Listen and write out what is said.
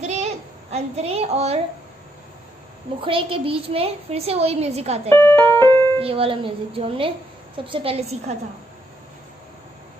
अंतरे और मुखड़े के बीच में फिर से वही म्यूज़िक आता है, ये वाला म्यूज़िक जो हमने सबसे पहले सीखा था।